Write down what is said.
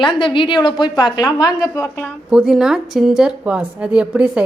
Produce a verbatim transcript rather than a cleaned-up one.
இந்த வீடியோவில் போய் பார்க்கலாம், வாங்க பார்க்கலாம். புதினா ஜிஞ்சர் குவாஸ் அது எப்படி.